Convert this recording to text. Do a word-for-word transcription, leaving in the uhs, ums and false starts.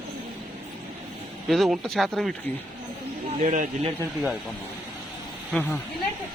ఏదో ఉంట చేతనం వీటికి. జిల్లేడు జిల్లేడు చెట్టు కాదు కొమ్మ. ఆహా.